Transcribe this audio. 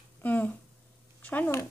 Trying to